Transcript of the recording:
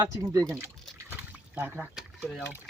আছি কিন্তু এখানে। রাখ রাখ। চলে যাও।